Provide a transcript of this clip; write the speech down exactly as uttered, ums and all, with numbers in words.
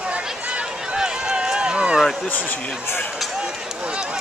All right, this is huge.